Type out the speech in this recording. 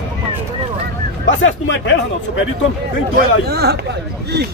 Passa esse número aí pra ele, Ronaldo, seu perito. Tem dois aí. Não, rapaz.